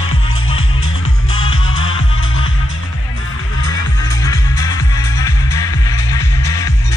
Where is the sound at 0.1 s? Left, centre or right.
Left.